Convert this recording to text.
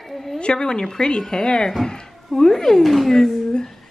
Show everyone your pretty hair. Woo!